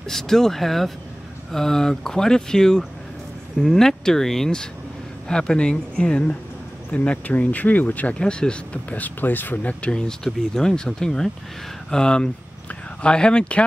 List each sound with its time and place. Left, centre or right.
0.1 s speech: centre; by 8.2 s left
8.2 s speech: centre
8.9 s speech: left